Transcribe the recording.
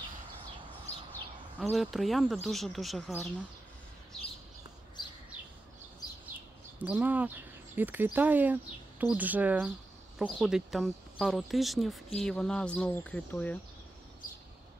Але троянда дуже-дуже гарна. Вона відквітає, тут же проходить там пару тижнів, і вона знову квітує.